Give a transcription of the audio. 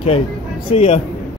Okay, see ya.